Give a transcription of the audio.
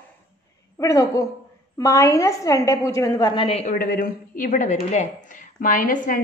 ഇവിടെ നോക്കൂ, -2 0 എന്ന് പറഞ്ഞാൽ ഇവിടെ വരും, ഇവിടെ വരും അല്ലേ? -2.